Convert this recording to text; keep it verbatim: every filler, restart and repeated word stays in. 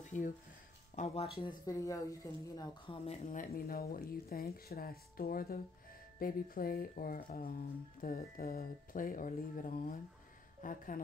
If you are watching this video, you can, you know, comment and let me know what you think. Should I store the baby plate or um, the, the plate or leave it on? I kind of